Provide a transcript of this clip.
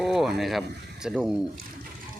อ้ นี่ครับ สะดุ้ง